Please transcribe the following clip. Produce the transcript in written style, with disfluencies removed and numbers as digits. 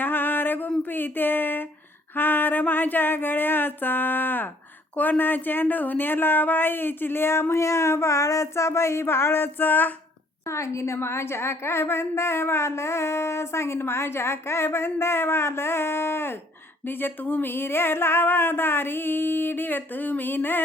हार गुंपिते हार माझ्या गळ्याचा, कोणा चेंडू नेला बाई चिल्या मह्या बाळाचा बाई बाळाचा. सांगीन माझ्या काय बंदवाल, सांगीन माझ्या काय बंदवाल, डिजे तुम्ही रे लावा दारी, दिवे तुम्ही न.